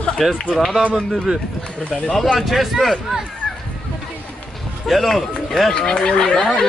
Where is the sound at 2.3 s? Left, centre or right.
Centre.